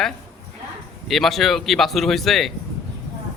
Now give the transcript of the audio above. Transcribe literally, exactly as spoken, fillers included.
হ্যাঁ, এ মাসে কি বাছুর হয়েছে?